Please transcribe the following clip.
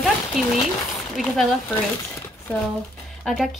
I got kiwis because I love fruit. So I got